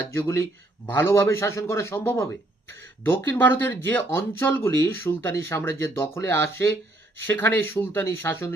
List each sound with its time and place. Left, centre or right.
0.1 s speech: left